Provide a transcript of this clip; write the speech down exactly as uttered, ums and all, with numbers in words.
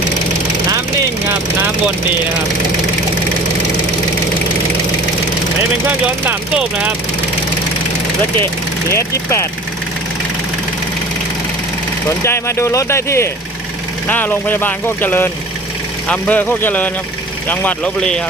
น้ำนิ่งครับ น้ำวนดีนะครับ นี่เป็นเครื่องยนต์สามสูบนะครับสเกะ ที เอส ยี่สิบแปด สนใจมาดูรถได้ที่ หน้าโรงพยาบาลโคกเจริญ อำเภอโคกเจริญครับ จังหวัดลพบุรีครับ